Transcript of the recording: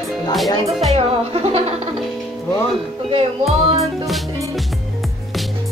Wala yan. Dito sa'yo. Wag. Okay, 1, 2, 3.